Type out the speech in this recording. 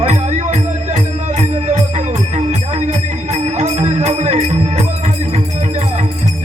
माझ्या आई वडिलांच्या चरणाशी नतमस्तक होऊन या ठिकाणी आमचे सामने.